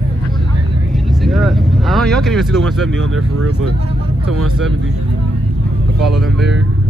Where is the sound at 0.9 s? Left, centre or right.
Centre.